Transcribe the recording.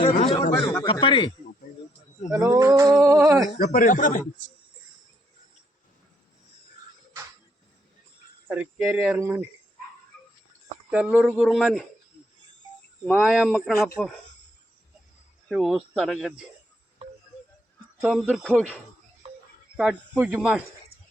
ಕಪ್ಪರಿ. Hello. Arakeri ಅರಮನೆ, ಕಲ್ಲೂರು ಗುರುಮನೆ, ಮಾಯಮ್ಮ ಕಣಪ್ಪ ಶಿವಸ್ಥಾನ ಗದ್ದೆ. ಸಮುದ್ರಕ್ಕೆ ಹೋಗಿ ಕಟ್ ಪೂಜೆ ಮಾಡಿ.